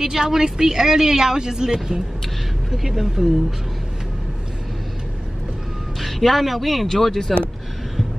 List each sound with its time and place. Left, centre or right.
0.0 s speech: centre
5.9 s speech: centre